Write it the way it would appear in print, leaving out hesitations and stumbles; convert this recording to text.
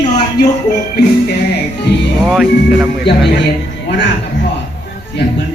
นอนยุกอกเป็นแต่ขี้ โอ้ย แต่ละมื้อ อย่าไปเห็น หัวหน้ากับพ่อ เสียงเหมือน